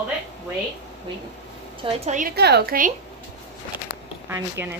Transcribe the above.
Hold it. Wait, wait till I tell you to go, okay? I'm gonna